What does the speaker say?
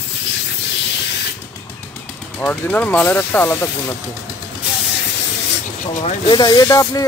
Original মালের একটা আলাদা গুণ আছে। এটা আপনি।